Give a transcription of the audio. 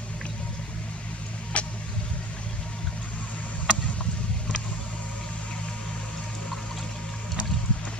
(no speech)